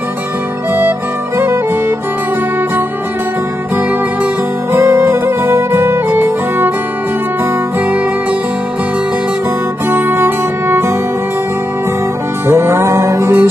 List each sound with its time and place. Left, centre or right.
4.7 s music: right
9.8 s music: right
12.4 s music: right